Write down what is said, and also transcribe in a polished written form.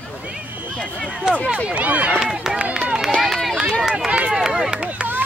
Let's go.